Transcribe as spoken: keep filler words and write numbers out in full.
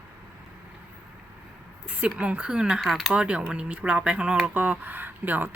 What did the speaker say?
สิบโมงครึ่งนะคะ ก็เดี๋ยววันนี้มีธุระไปข้างนอกแล้วก็เดี๋ยว